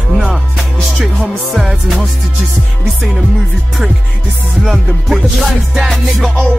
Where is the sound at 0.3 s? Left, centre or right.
Centre.